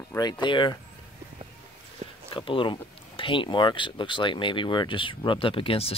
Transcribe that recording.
Right there. A couple little paint marks, it looks like maybe where it just rubbed up against the